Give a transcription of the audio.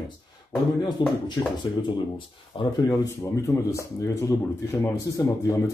ორბელიანს ტუპიკურ ჩიხურს ეგრეთ წოდებულს. არაფერი არ იცვლება, მით უმეტეს ეგრეთ წოდებული ტიხემანის სისტემა დიამეტრი.